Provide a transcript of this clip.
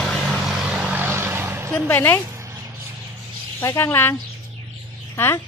ขึ้นไปไหน ไปข้างล่าง ฮะ